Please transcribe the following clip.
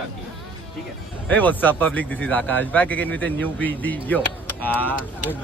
ठीक है। Hey, what's up public, this is Akash back again with a new video.